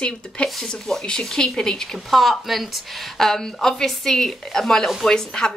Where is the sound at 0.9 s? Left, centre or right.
Centre.